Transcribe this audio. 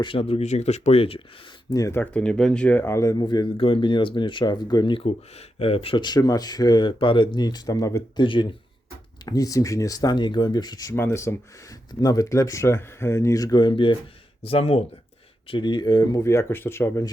Się na drugi dzień ktoś pojedzie. Nie, tak to nie będzie, ale mówię, gołębie nieraz będzie trzeba w gołębniku przetrzymać parę dni, czy tam nawet tydzień. Nic im się nie stanie, gołębie przetrzymane są nawet lepsze niż gołębie za młode. Czyli mówię, jakoś to trzeba będzie.